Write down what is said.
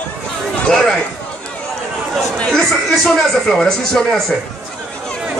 All right. Listen, listen what me I say, Flower. Listen what me I say.